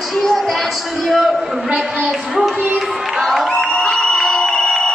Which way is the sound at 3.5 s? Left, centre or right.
Left.